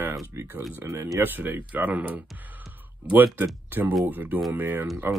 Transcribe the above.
Mavs because, and then yesterday, I don't know what the Timberwolves are doing, man. I don't